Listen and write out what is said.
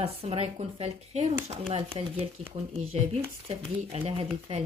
السمراء يكون فالك خير، وان شاء الله الفال ديالك يكون إيجابي وتستافدي على هذا الفال.